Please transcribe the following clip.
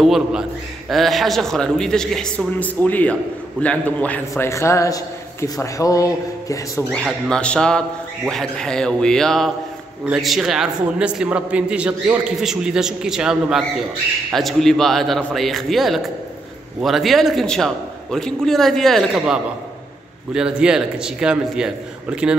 هو ال plan. حاجة أخرى، الوليدات كيحسوا بالمسؤولية، ولا عندهم واحد الفريخات كيفرحوا، كيحسوا بواحد النشاط، بواحد الحيوية. هادشي غيعرفوه الناس اللي مربين déjà الطيور كيفاش وليداتهم كيتعاملوا مع الطيور. غتقول لي با هذا راه فريخ ديالك وراه ديالك انت، ولكن قول لي راه ديالك بابا، قول لي راه ديالك، هادشي كامل ديالك، ولكن.